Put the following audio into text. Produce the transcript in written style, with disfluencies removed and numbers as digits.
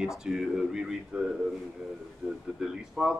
Needs to reread the lease file.